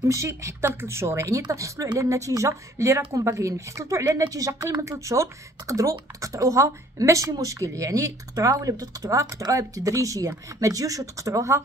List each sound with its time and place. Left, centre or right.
0.0 s speech: right